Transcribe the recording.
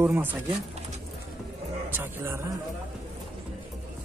Ko'rmas aka. Chaklari.